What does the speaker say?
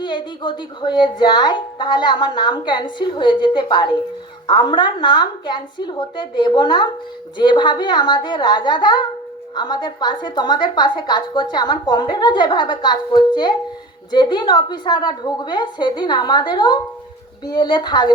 এদিক ওদিক হয়ে যায় তাহলে আমার নাম ক্যান্সেল হয়ে যেতে পারে। আমরা নাম ক্যান্সেল হতে দেব না। যেভাবে আমাদের রাজাদা আমাদের পাশে, তোমাদের পাশে কাজ করছে, আমার কমরেডরা যেভাবে কাজ করছে, যেদিন অফিসাররা ঢুকবে সেদিন আমাদেরও বিএলএ থাকবে।